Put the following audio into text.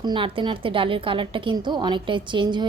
নাড়তে নাড়তে ডালের কালারটা কিন্তু অনেকটাই চেঞ্জ হয়ে।